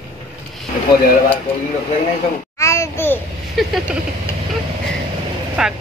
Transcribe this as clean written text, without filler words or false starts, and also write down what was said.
ପରିବା ବାହାର କରିକି ରଖିବା ନାହିଁ ସବୁ।